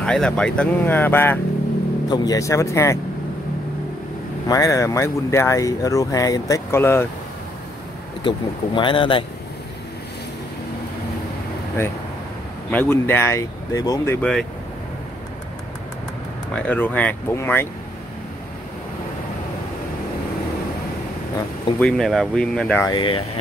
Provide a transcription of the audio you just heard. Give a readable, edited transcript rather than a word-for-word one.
Tải là 7 tấn 3, thùng dài 6,2 m. Máy là máy Hyundai Euro 2 Intech Color. Trục một cục máy nó ở đây. Đây. Máy Hyundai D4 DB. Máy Euro 2 4 máy. Con viêm này là viêm đời.